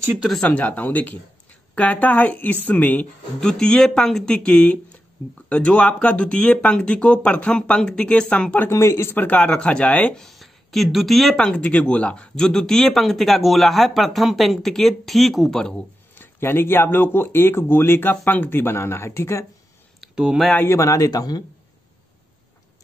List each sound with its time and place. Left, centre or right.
0.4 s speech: left
3.3 s speech: centre
8.6 s speech: left
9.1 s speech: left
10.1 s speech: centre
11.3 s speech: centre
16.2 s speech: left
20.6 s a man's voice: left